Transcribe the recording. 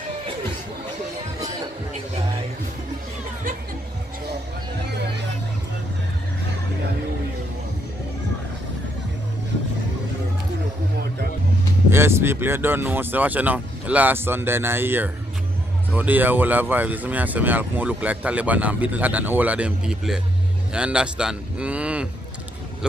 Yes, people, yuh done know, so watch out now. Last Sunday inna year. So deh a whole a vibes. You see mi a seh mi all come look like Taliban and Bin Laden and all a dem people here. Yuh understand? Look.